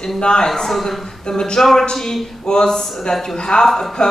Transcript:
In 9. So the majority was that you have a